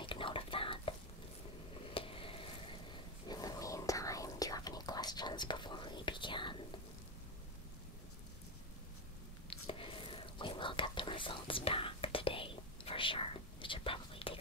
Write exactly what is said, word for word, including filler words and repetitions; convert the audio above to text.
Make note of that. In the meantime, do you have any questions before we begin? We will get the results back today, for sure. It should probably take